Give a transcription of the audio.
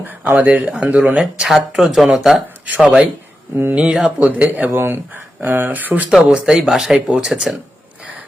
আমাদের আন্দোলনের ছাত্র জনতা সবাই নিরাপদে এবং সুস্থ অবস্থায় বাসায় পৌঁছেছেন।